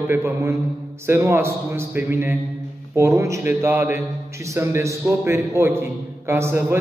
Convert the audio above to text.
Pe pământ, să nu ascunzi pe mine poruncile tale, ci să-mi descoperi ochii, ca să văd.